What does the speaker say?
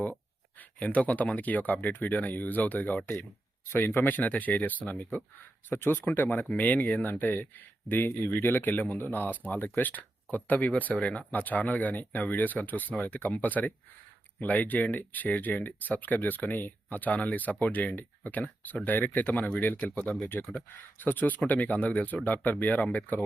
ఎంతో కొంతమందికి ఈ యొక్క అప్డేట్ వీడియో అనేది యూజ్ అవుతుంది కాబట్టి సో ఇన్ఫర్మేషన్ అయితే షేర్ చేస్తున్నాను మీకు. సో చూసుకుంటే మనకు మెయిన్గా ఏంటంటే ఈ వీడియోలోకి వెళ్ళే ముందు నా స్మాల్ రిక్వెస్ట్, కొత్త వ్యూవర్స్ ఎవరైనా నా ఛానల్ కానీ నా వీడియోస్ కానీ చూస్తున్న వారైతే కంపల్సరీ లైక్ చేయండి, షేర్ చేయండి, సబ్స్క్రైబ్ చేసుకొని నా ఛానల్ని సపోర్ట్ చేయండి. ఓకేనా? సో డైరెక్ట్ అయితే మన వీడియోకి వెళ్ళిపోదాం లేట్ చేయకుండా. సో చూసుకుంటే మీకు అందరికీ తెలుసు, డాక్టర్ బిఆర్ అంబేద్కర్.